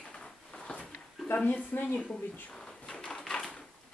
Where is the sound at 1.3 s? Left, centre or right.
Left.